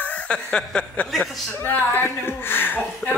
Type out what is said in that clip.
Liggen ze daar nu?